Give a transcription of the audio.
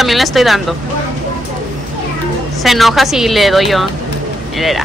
También le estoy dando. Se enoja si le doy yo. Mira.